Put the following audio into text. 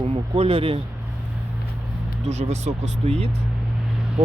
Кольорі дуже високо стоїть.